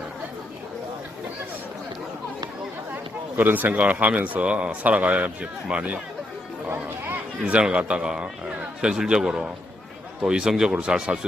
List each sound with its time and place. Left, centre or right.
2.9 s speech: right
7.4 s a man's voice: centre